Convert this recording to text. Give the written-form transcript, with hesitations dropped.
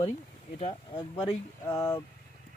এটা একবারেই।